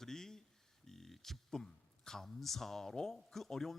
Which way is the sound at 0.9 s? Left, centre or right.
Centre.